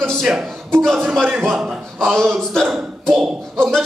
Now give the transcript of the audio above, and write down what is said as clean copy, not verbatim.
Все. Бухгалтер Мария Ивановна, старпом,